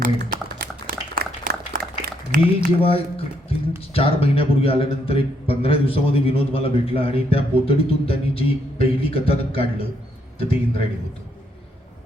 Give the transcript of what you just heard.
मी जेव्हा एक 3-4 महिन्यापूर्वी आल्यानंतर एक 15 दिवसामध्ये विनोद मला भेटला आणि त्या पोतडीतून त्यांनी जी पहिली कथानक काढलं तर ते इंद्रायणी होतं.